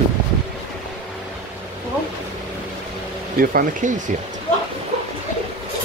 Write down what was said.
What? You find the keys yet?